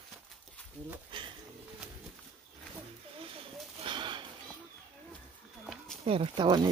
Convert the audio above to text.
Pero está bonito.